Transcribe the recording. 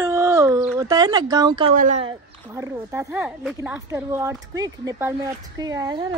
वो होता है ना गांव का वाला घर होता था, लेकिन आफ्टर वो अर्थक्वेक, नेपाल में अर्थक्वेक आया था ना।